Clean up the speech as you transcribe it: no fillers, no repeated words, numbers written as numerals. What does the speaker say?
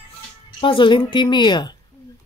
Puzzle in ti mi a.